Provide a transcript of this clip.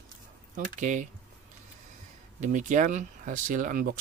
Oke, demikian hasil unboxing.